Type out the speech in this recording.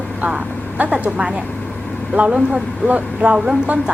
ตั้งแต่จบมาเนี่ย เราเริ่มต้นจาก